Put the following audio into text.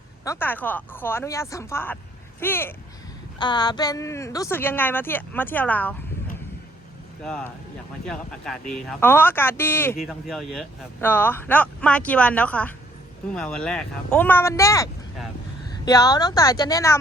น้องต่ายขออนุญาตสัมภาษณ์พี่เป็นรู้สึกยังไงมาเที่ยวลาว ก็อยากมาเที่ยวครับ อากาศดีครับ อ๋อ อากาศดี มีที่ท่องเที่ยวเยอะครับ เหรอ แล้วมากี่วันแล้วคะ เพิ่งมาวันแรกครับ โอ้ มาวันแรก ครับ เดี๋ยวน้องต่ายจะแนะนำ